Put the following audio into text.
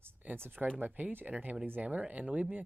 And subscribe to my page, Entertainment Examiner, and leave me a